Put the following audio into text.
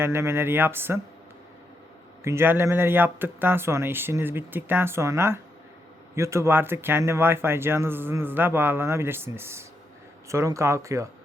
Güncellemeleri yapsın. Güncellemeleri yaptıktan sonra, işiniz bittikten sonra YouTube artık kendi Wi-Fi cihazınızla bağlanabilirsiniz. Sorun kalkıyor.